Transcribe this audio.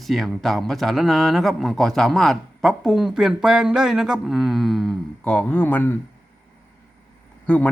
เสียงต๋ามภาษาล้านนานะครับ มันก็สามารถปรับปรุงเปลี่ยนแปลงได้นะครับ ก็หื้อมัน